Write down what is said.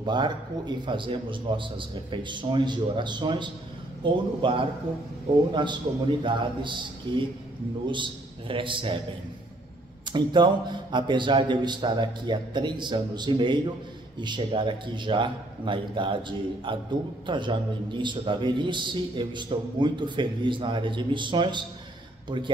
Barco e fazemos nossas refeições e orações, ou no barco ou nas comunidades que nos recebem. Então, apesar de eu estar aqui há 3 anos e meio e chegar aqui já na idade adulta, já no início da velhice, eu estou muito feliz na área de missões, porque